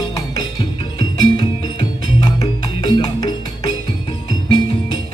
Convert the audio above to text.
Nan indah.